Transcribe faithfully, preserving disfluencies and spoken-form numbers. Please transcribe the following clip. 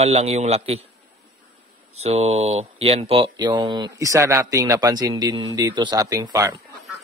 Lang yung laki. So, yan po yung isa nating napansin din dito sa ating farm.